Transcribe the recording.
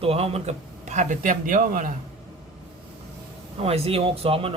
ตัวเฮามันก็พลาดไปแต้มเดียวมาละ เฮาให้ 462 มัน